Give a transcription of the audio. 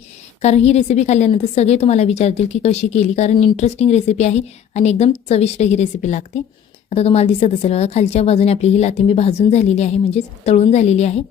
कारण ही रेसिपी खाल्ल्यानंतर सगळे तुम्हाला विचारतील की कशी केली, कारण इंटरेस्टिंग रेसिपी आहे आणि एकदम चविष्ट ही रेसिपी लागते. आता तुम्हाला दिसत असेल बघा, खालच्या बाजूने आपली ही लातिंबी भाजून झालेली आहे, म्हणजेच तळून झालेली आहे.